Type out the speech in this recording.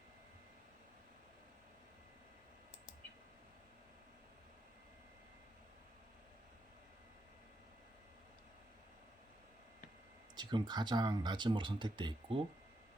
지금 가장 낮음으로 선택되어 있고.